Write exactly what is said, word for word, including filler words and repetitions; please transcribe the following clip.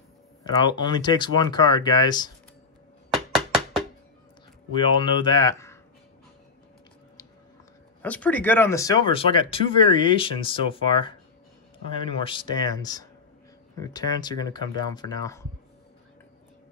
It all only takes one card, guys. We all know that. That's pretty good on the silver, so I got two variations so far. I don't have any more stands. Maybe Terrence, you're gonna come down for now.